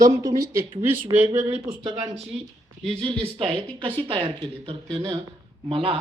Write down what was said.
एकदम तुम्ही 21 वेगवेगळी पुस्तकांची ही जी लिस्ट आहे ती कशी तयार केली? तर त्यानं मला.